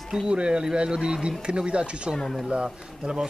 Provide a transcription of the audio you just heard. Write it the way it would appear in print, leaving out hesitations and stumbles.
A livello di che novità ci sono nella vostra